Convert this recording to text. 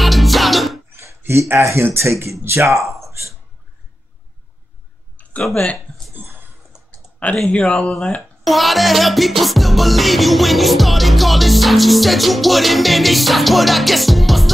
He out here taking jobs. Go back. I didn't hear all of that. How the hell people still believe you when you started calling shots? You said you wouldn't man they shots, but I guess you must.